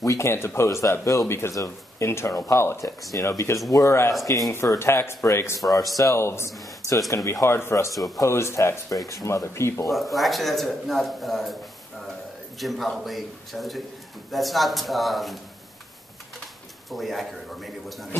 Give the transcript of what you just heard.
We can't oppose that bill because of internal politics, you know, because we're asking for tax breaks for ourselves, so it's going to be hard for us to oppose tax breaks from other people. Well, actually, that's not, Jim probably said it to you. That's not fully accurate, or maybe it was not.